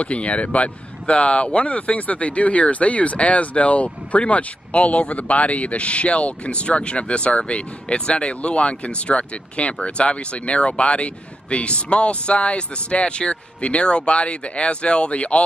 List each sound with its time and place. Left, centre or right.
0.0 s speech: left